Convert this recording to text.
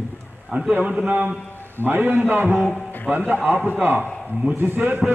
అంటే ఏమంటున్నాం? మై అందాహు బంద ఆపుకా ముజిసే.